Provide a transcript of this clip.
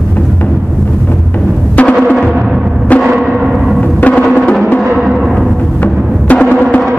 (no speech)